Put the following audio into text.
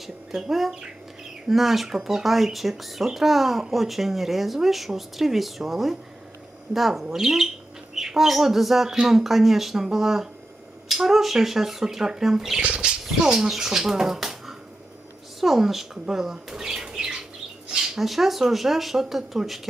ТВ. Наш попугайчик с утра очень резвый, шустрый, веселый, довольный. Погода за окном, конечно, была хорошая. Сейчас с утра прям солнышко было. Солнышко было. А сейчас уже что-то тучки.